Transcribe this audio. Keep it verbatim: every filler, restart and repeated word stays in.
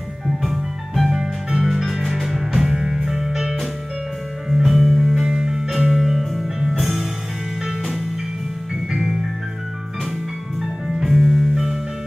(no speech)